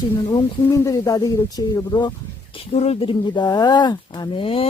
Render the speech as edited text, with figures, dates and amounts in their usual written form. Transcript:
수 있는 온 국민들이 다 되기를 주의 이름으로 기도를 드립니다. 아멘.